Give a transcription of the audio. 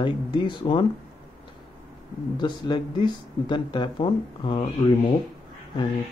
Like this one, just like this, then tap on remove and